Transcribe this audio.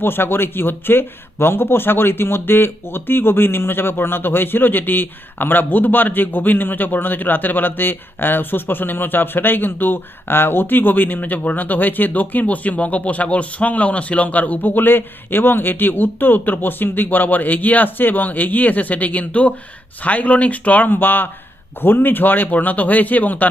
বঙ্গোপসাগরে কি হচ্ছে? বঙ্গোপসাগর ইতিমধ্যে অতি গভীর নিম্নচাপে পরিণত হয়েছিল, যেটি আমরা বুধবার যে গভীর নিম্নচাপ পরিণত হয়েছিল রাতের বেলাতে সুস্পষ্ট নিম্নচাপ, সেটাই কিন্তু অতি গভীর নিম্নচাপে পরিণত হয়েছে দক্ষিণ পশ্চিম বঙ্গোপসাগর সংলগ্ন শ্রীলঙ্কার উপকূলে, এবং এটি উত্তর উত্তর পশ্চিম দিক বরাবর এগিয়ে আসছে এবং এগিয়ে এসে সেটি কিন্তু সাইক্লোনিক স্টর্ম বা ঘূর্ণিঝড়ে পরিণত হয়েছে এবং তার